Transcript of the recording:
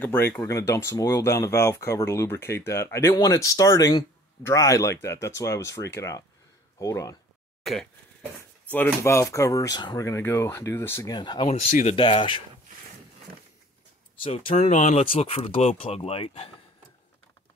A break. We're going to dump some oil down the valve cover to lubricate that. I didn't want it starting dry like that. That's why I was freaking out. Hold on. Okay. Flooded the valve covers. We're going to go do this again. I want to see the dash. So turn it on. Let's look for the glow plug light.